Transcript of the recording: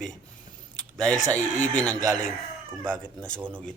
Dahil sa EEB nang galing kung bakit nasunog ito.